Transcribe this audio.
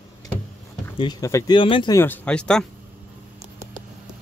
Y efectivamente, señores, ahí está.